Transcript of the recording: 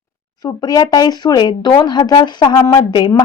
सुप्रियाताई Sule 2006मध्ये.